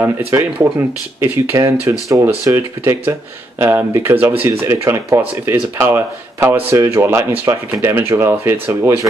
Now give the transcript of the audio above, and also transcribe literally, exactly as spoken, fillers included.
Um, it's very important, if you can, to install a surge protector, um, because obviously there's electronic parts. If there is a power power surge or a lightning strike, it can damage your valve head. So we always